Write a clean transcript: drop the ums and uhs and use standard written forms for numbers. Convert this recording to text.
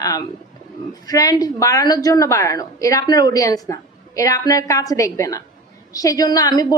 Friend বাড়ানোর জন্য বাড়ানো, এরা আপনার অডিয়েন্স না, এরা আপনার কাজ দেখবে না। সেই জন্য আমি।